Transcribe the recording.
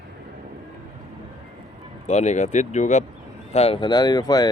ตอนนี้ก็ติดอยู่กับทางสถานีรถไฟ